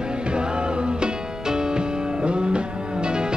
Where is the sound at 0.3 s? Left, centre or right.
Right.